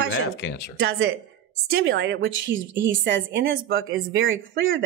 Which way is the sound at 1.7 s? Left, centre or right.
Right.